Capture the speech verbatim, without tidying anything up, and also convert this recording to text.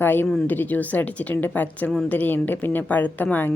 മുന്തിരി ജ്യൂസ് അടിച്ചിട്ടുണ്ട്, പച്ച മുന്തിരിയുണ്ട്, പിന്നെ പഴുത്ത മാങ്ങ.